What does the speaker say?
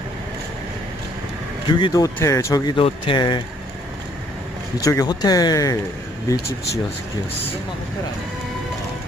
여기도 호텔, 저기도 호텔. 이쪽이 호텔 밀집지였어. 이름만 호텔 아니야?